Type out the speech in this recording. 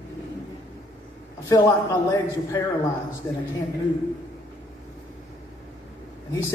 I feel like my legs are paralyzed and I can't move. And he said,